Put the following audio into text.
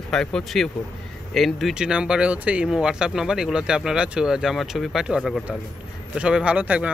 5434। এই দুইটি নাম্বারে হচ্ছে imo WhatsApp number, এগুলোতে আপনারা জামার ছবি পাঠিয়ে অর্ডার করতে পারবেন। তো সবাই ভালো থাকবেন।